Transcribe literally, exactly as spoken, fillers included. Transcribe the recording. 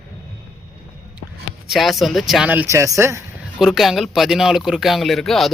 Chase வந்து channel chase. குறுக்காங்கல் பதினாலு குறுக்காங்கல் இருக்குது. அது.